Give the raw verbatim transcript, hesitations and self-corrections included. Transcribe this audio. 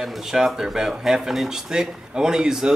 In the shop, they're about half an inch thick. I want to use those.